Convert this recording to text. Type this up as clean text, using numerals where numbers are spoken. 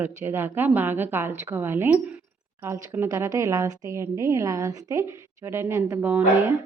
వచ్చేదాకా బాగా కాల్చుకోవాలి. కాల్చుకున్న తర్వాత ఇలా వస్తాయండి. ఇలా వస్తే చూడండి ఎంత బాగున్నాయో.